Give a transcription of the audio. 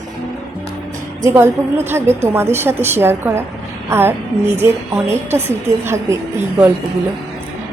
যে গল্পগুলো থাকবে তোমাদের সাথে শেয়ার করা, আর নিজের অনেকটা স্মৃতি থাকবে এই গল্পগুলো।